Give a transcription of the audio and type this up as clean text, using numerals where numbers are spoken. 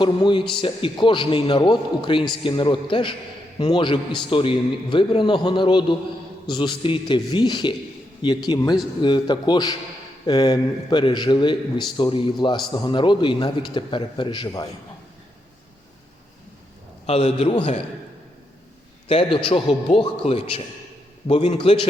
Формується, і кожний народ, український народ теж може в історії вибраного народу зустріти віхи, які ми також пережили в історії власного народу і навіть тепер переживаємо. Але друге, те, до чого Бог кличе, бо Він кличе.